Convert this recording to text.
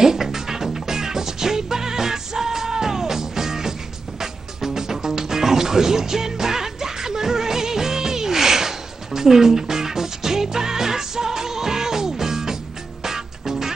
Եք։ Անպայման։